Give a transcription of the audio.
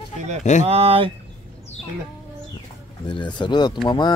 Dile, bye. Dile, saluda a tu mamá.